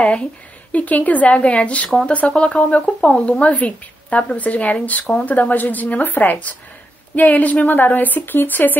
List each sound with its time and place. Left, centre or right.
0.0 s a woman's voice: centre